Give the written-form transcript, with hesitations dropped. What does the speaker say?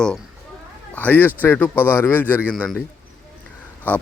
Highest rate 16,000 జరిగిందండి. ఆ.